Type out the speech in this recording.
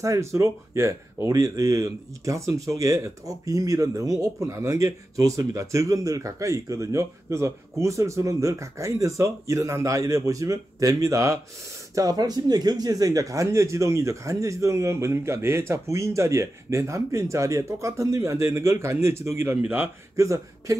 사일수록 예, 우리 가슴 속에 또 비밀은 너무 오픈 안 하는 게 좋습니다. 적은 늘 가까이 있거든요. 그래서 구설수는 늘 가까이 데서 일어난다 이래 보시면 됩니다. 자, 80년 경신생 이제 간여지동이죠. 간여지동은 뭡니까? 내 부인 자리에, 내 남편 자리에 똑같은 놈이 앉아 있는 걸 간여지동이랍니다. 그래서